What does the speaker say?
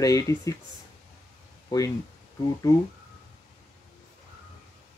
86.22.